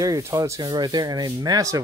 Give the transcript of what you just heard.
Your toilet's going to go right there, and a massive